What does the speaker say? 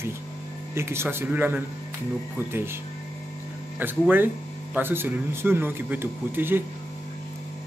Vie. Et qu'il soit celui-là même qui nous protège. Est-ce que vous voyez? Parce que c'est le seul nom qui peut te protéger.